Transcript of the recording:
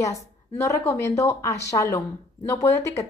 No recomiendo a Shalom. No puedo etiquetar.